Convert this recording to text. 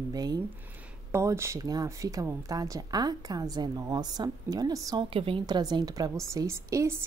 Bem. Pode chegar, fica à vontade, a casa é nossa. E olha só o que eu venho trazendo para vocês, esse